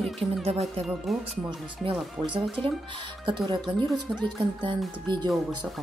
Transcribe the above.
Рекомендовать TV Box можно смело пользователям, которые планируют смотреть контент видео в высоком